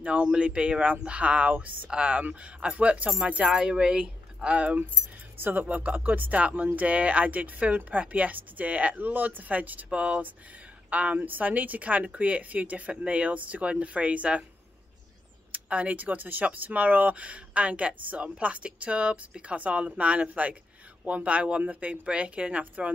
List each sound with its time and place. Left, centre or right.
0.0 s speech: centre
5.4 s speech: right
15.5 s speech: right